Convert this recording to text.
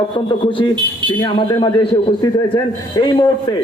অত্যন্ত খুশি তিনি আমাদের মাঝে এসে উপস্থিত হয়েছেন। এই মুহূর্তে।